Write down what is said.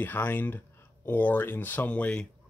Behind or in some way.